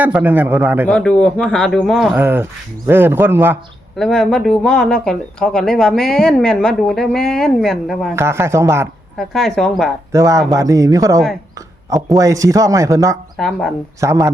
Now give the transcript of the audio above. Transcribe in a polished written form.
นฝันแม่นคนวางได้ มาดูมาหาดูหม้อ เออเอิ้นคนวะ แล้วว่ามาดูหม้อแล้วก็เขาก็เลยว่าแม่นแม่นมาดูเด้อแม่นแม่นแล้วว่า ค่าค่าย2 บาท ค่าค่าย2 บาท แต่ว่าบาทนี้มีคนเอา ใช่ เอากล้วยสีทองมาให้เพิ่นเนาะ 3 อัน 3 อัน